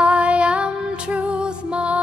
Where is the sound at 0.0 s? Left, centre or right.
Right.